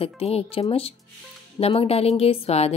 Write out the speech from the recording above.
सकते हैं 1 चम्मच। नमक डालेंगे स्वाद।